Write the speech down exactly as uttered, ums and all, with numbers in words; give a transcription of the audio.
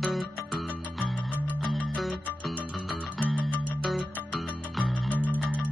(no speech)